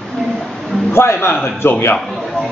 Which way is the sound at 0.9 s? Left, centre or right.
Left.